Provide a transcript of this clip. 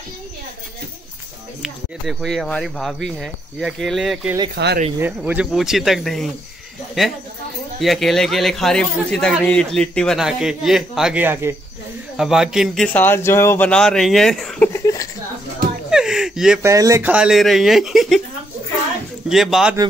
ये देखो, ये हमारी भाभी हैं, ये अकेले अकेले खा रही हैं, मुझे पूछी तक नहीं है। ये अकेले अकेले खा रही है, पूछी तक नहीं, लिट्टी बना के। ये आगे आगे, अब बाकी इनकी सास जो है वो बना रही है। ये पहले खा ले रही है, ये बाद में।